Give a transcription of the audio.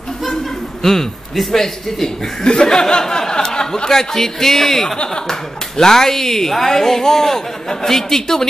This match cheating. Bukan cheating. Lying. Bohong. Cheating tu.